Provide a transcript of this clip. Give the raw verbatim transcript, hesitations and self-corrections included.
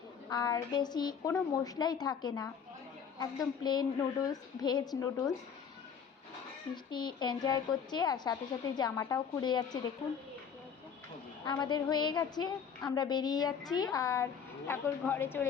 আর বেশি কোনো মশলাই থাকে না, একদম plane noodles, veg noodles. মিষ্টি এনজয় করছে আর সাথে সাথে জামাটাও খুলে যাচ্ছে। দেখুন, আমাদের হয়ে গেছে, আমরা বেরিয়ে যাচ্ছি আর এখন ঘরে চলে।